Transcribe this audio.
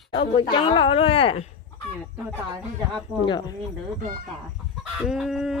Ô, của chẳng lọ luôn. Tôi ta thì ra bao mình đỡ tôi ta. Ừ.